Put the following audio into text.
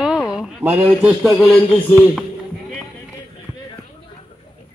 মারার চেষ্টা করলেন ডিসি।